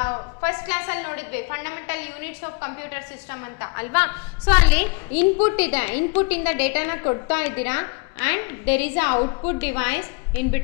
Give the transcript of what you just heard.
First ಕ್ಲಾಸಲ್ಲಿ ನೋಡಿದ್ವಿ, fundamental units of computer system ಅಂತ ಅಲ್ವಾ? ಸೊ ಅಲ್ಲಿ ಇನ್ಪುಟ್ ಇದೆ, ಇನ್ಪುಟ್ಟಿಂದ ಡೇಟಾನ ಕೊಡ್ತಾ ಇದ್ದೀರಾ, and there is a output device in.